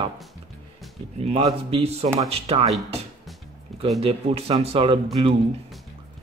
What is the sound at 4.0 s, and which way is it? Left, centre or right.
Speech, right.